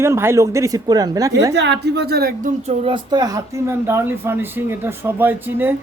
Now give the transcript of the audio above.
ভাই লোকদের রিসিভ করে আনবে নাকি ভাই? এই যে আটিবাজার একদম চৌরাস্তায় হাতিম অ্যান্ড ডার্লি ফার্নিশিং, এটা সবাই চিনে।